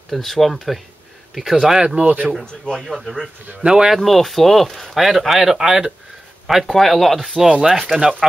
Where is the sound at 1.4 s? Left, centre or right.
Centre.